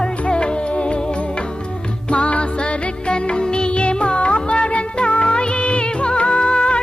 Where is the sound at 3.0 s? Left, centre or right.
Left.